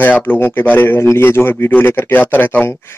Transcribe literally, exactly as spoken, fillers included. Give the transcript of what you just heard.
है आप लोगों के बारे लिए जो है वीडियो लेकर के आता रहता हूँ।